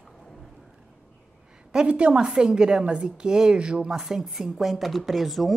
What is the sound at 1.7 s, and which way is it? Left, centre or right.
A woman's voice, right.